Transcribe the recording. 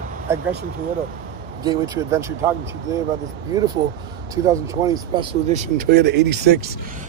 At Gresham Toyota, Gateway to Adventure, talking to you today about this beautiful 2020 special edition Toyota 86.